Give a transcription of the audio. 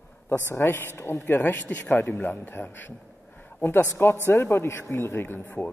Dass Recht und Gerechtigkeit im Land herrschen und dass Gott selber die Spielregeln vorgibt.